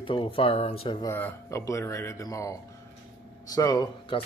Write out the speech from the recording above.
Lethal Firearms have obliterated them all. So, got